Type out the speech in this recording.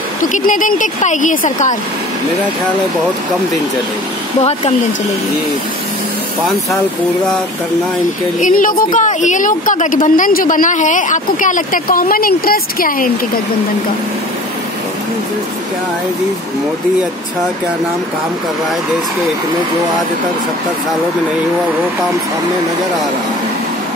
तो कितने दिन टिक पाएगी ये सरकार? मेरा ख्याल है बहुत कम दिन चलेगी। बहुत कम दिन चलेगी जी। 5 साल पूरा करना इनके लिए। इन लोगों का, ये लोग का गठबंधन जो बना है, आपको क्या लगता है कॉमन इंटरेस्ट क्या है इनके गठबंधन का? इंटरेस्ट क्या है जी, मोदी अच्छा क्या नाम काम कर रहा है देश के हित में, जो आज तक 70 सालों में नहीं हुआ वो काम सामने नजर आ रहा है।